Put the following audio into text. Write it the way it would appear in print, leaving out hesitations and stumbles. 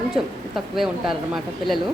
కొంచెం తక్కువే ఉంటారన్నమాట పిల్లలు.